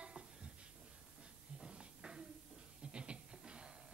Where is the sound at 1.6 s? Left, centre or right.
Centre.